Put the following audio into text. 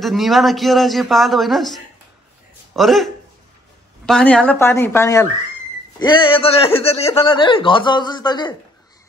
त्यो निभान के रहेछ यो पालो होइनस्? अरे पानी हाल, पानी पानी हाल। ए यता यता यता घर चलाउँछस् तैँले।